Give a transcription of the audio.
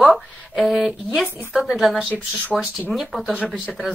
jest istotne dla naszej przyszłości, nie po to, żeby się teraz